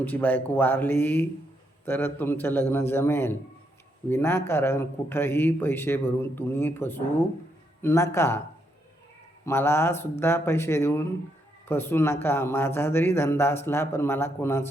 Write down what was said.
तुमची बायको वारली तर तुमचं लग्न जमेल. विनाकारण कुठंही पैसे भरून तुम्ही फसू नका. मलासुद्धा पैसे देऊन फसू नका. माझा जरी धंदा असला पण मला कोणाचं.